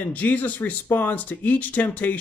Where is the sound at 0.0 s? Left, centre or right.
Centre.